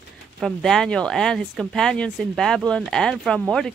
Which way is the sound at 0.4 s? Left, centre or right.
Centre.